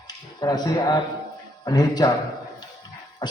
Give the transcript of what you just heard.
तर असे हे 8 आणि हे 4.